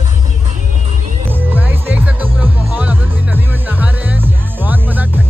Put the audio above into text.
Guys देख सकते हो पूरा माहौल, अपन भी नदी में नहा रहे हैं, बहुत मजा।